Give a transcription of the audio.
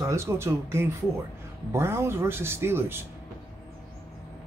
Let's go to game 4. Browns versus Steelers.